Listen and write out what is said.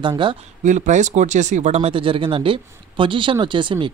విధంగా వీళ్ళు price coat చేసి ఇవ్వడం అయితే జరిగిందండి. పొజిషన్ వచ్చేసి మీకు.